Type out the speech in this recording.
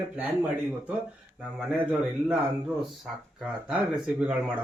Plan ಮಾಡಿ ಇವತ್ತು ನಮ್ಮ ಮನೆಯದವ್ರು ಇಲ್ಲ ಅಂದರೂ ಸಖತ್ತಾಗಿ ರೆಸಿಪಿಗಳು ಮಾಡೋ.